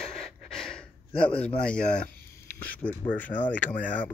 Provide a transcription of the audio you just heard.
That was my split personality coming out.